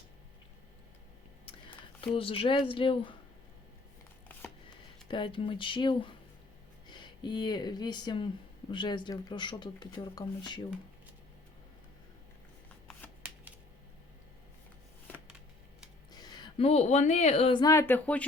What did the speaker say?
Туз жезлів, 5 мечів і 8 жезлів. Про що тут п'ятерка мечів? Ну, вони, знаєте, хочуть.